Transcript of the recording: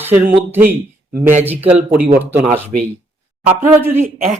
মাসের মধ্যেই ম্যাজিক্যাল পরিবর্তন আসবেই। আপনারা যদি এক